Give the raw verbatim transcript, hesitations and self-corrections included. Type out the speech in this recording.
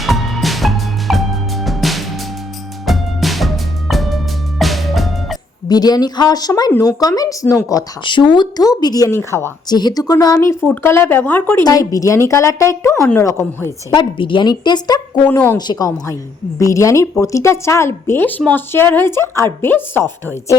বিরিয়ানি খাওয়ার সময় no comments, no কথা, শুধু বিরিয়ানি খাওয়া। যেহেতু কোনো আমি ফুড কালার ব্যবহার করি, তাই বিরিয়ানি কালারটা একটু অন্যরকম হয়েছে, বাট বিরিয়ানির টেস্টটা কোনো অংশে কম হয়নি। বিরিয়ানির প্রতিটা চাল বেশ ময়শ্চার হয়েছে আর বেশ সফট হয়েছে।